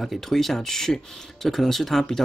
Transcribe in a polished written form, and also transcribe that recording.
它给推下去，这可能是他比较。